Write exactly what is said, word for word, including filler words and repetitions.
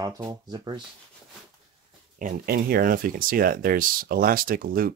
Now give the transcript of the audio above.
Zippers. And in here, I don't know if you can see that, there's elastic loops.